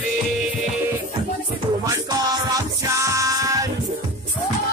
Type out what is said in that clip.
Too much corruption.